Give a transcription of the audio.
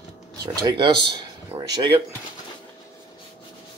So we're going to take this, and we're going to shake it.